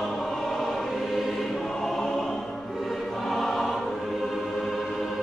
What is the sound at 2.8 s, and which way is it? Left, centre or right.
Music, centre.